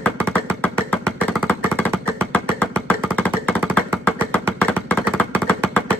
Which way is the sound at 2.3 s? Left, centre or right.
Centre.